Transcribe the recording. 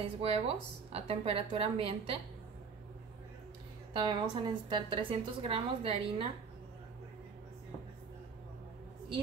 6 huevos a temperatura ambiente. También vamos a necesitar 300 gramos de harina y